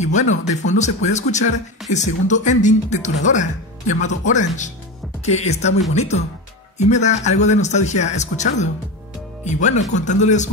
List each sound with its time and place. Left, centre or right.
0.0 s speech: left